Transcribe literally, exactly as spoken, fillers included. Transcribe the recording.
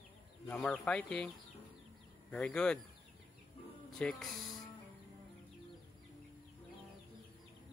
No more fighting. Very good. Chicks.